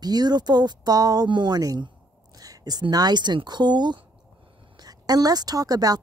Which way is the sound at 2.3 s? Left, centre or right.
Right.